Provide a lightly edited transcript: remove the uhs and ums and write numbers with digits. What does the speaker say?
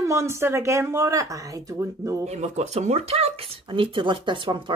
Monster again, Laura? I don't know. And we've got some more tags. I need to lift this one first.